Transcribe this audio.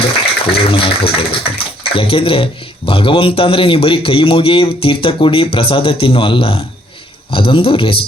ಪೂರ್ಣವಾಗಿ ಹೋಗ್ಬರ್ಬೇಕು. ಯಾಕೆಂದರೆ ಭಗವಂತ ಅಂದರೆ ನೀವು ಬರೀ ಕೈ ಮುಗಿ ತೀರ್ಥ ಕುಡಿ ಪ್ರಸಾದ ತಿನ್ನೋ ಅಲ್ಲ, ಅದೊಂದು.